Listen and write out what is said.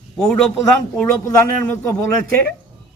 পৌরপ্রধান পৌরপ্রধানের মতো বলেছে।